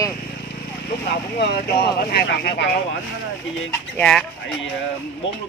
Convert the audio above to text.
Lúc nào cũng cho bển hai phần hai phần. Cho bển hết đó chị Duyên. Dạ. Tại vì bốn.